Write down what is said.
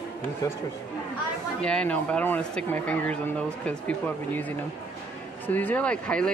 These testers. Yeah, I know, but I don't want to stick my fingers on those because people have been using them. So these are like highlight.